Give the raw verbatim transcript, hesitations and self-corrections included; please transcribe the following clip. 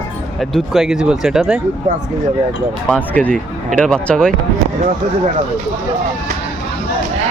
আর দুধ কয় কেজি বলছে এটাতে? দুধ পাঁচ কেজি হবে একবার। পাঁচ কেজি। এটার বাচ্চা কই? এটা বাচ্চা বেটা।